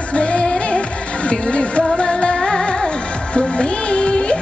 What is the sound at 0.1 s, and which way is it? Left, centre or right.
Music, left.